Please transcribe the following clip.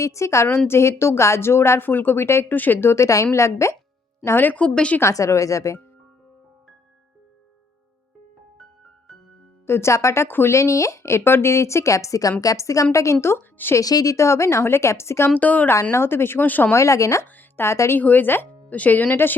দিচ্ছি, কারণ যেহেতু গাজর আর ফুলকপিটা একটু সেদ্ধ হতে টাইম লাগবে, নাহলে খুব বেশি কাঁচা রয়ে যাবে। তো চাপাটা খুলে নিয়ে এরপর দিয়ে দিচ্ছি ক্যাপসিকাম। ক্যাপসিকামটা কিন্তু শেষেই দিতে হবে, নাহলে ক্যাপসিকাম তো রান্না হতে বেশিক্ষণ সময় লাগে না, তাড়াতাড়ি হয়ে যায়। তো সেই জন্য এটা।